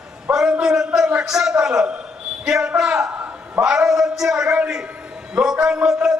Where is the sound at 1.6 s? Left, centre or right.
Centre.